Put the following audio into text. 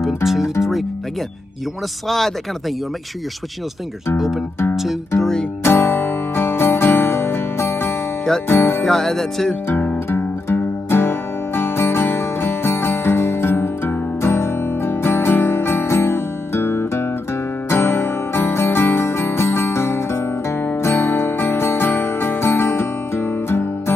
Open, 2, 3. Now again, you don't want to slide that kind of thing. You want to make sure you're switching those fingers. Open, 2, 3. Yeah, I add that too.